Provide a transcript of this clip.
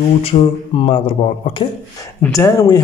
Motherboard. Okay, then we